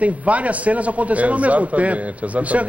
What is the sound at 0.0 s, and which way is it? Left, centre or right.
A man's voice, right.